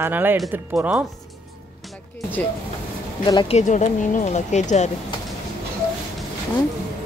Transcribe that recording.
அதனால் எடுத்துகிட்டு போகிறோம். லக்கேஜ், இந்த லக்கேஜோட நீனும் லக்கேஜாக இரு. ம்.